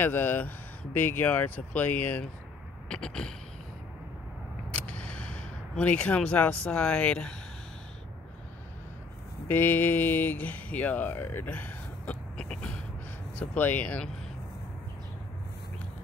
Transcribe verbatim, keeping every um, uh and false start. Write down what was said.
Has a big yard to play in. When he comes outside, big yard to play in.